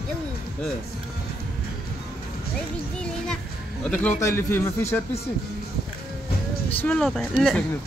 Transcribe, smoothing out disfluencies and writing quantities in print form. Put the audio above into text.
إيه هذاك لوطيل اللي فيه ما فيهش piscine. شنو لوطيل؟ لا.